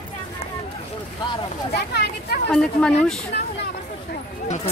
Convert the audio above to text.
অনেক মানুষ।